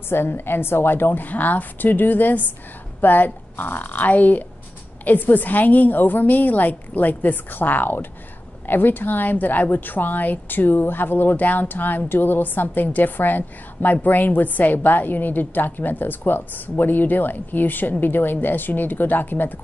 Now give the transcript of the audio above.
And so I don't have to do this, but it was hanging over me like this cloud. Every time that I would try to have a little downtime, do a little something different, my brain would say, but you need to document those quilts. What are you doing? You shouldn't be doing this. You need to go document the